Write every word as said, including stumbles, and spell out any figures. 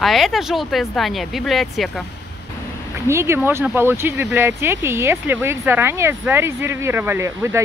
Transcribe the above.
А это желтое здание – библиотека. Книги можно получить в библиотеке, если вы их заранее зарезервировали. Выдают.